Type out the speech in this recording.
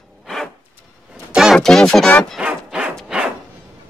Dog, can you shut up?